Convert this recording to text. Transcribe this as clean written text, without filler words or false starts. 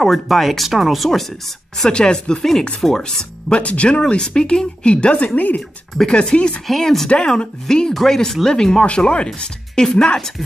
By external sources, such as the Phoenix Force. But generally speaking, he doesn't need it, because he's hands down the greatest living martial artist, if not